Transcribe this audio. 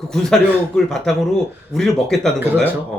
그 군사력을 바탕으로 우리를 먹겠다는 건가요? 그렇죠.